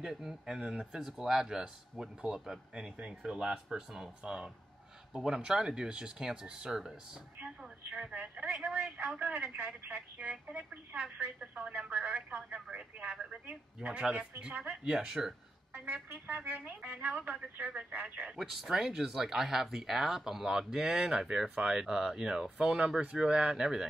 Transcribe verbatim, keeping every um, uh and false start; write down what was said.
Didn't, and then the physical address wouldn't pull up anything for the last person on the phone. But what I'm trying to do is just cancel service. Cancel the service. All right, no worries. I'll go ahead and try to check here. Can I please have first the phone number or account number if you have it with you? All right, You want to try the? May I please have it? Yeah, sure. And may I please have your name? And how about the service address? What's strange is, like, I have the app, I'm logged in, I verified, uh, you know, phone number through that and everything.